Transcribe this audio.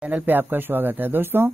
Channel पे आपका स्वागत है। दोस्तों।